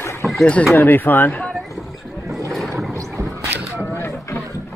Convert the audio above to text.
This is going to be fun.